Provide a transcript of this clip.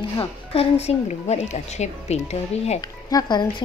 हाँ, करण सिंह ग्रोवर एक अच्छे पेंटर भी है। हाँ, करण सिंह।